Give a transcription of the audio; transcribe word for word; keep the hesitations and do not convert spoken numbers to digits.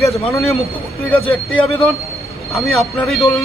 ঠিক আছে, মাননীয় মুখ্যমন্ত্রীর কাছে একটাই আবেদন, আমি আপনারই দল।